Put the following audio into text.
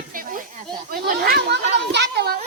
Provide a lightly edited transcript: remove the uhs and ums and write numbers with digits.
คนห้ามว่าก็ต้องจัดแต่ว่า